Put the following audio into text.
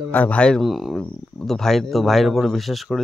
আর ভাইয়ের উপরে বিশ্বাস করে।